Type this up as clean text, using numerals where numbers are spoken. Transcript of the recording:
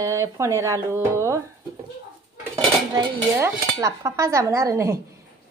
पनिर आलु, ओमफ्राय इयो लाफा फाजामोन आरो नै।